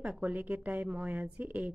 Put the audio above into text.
বাকলিকেইটাই মই আজি এই।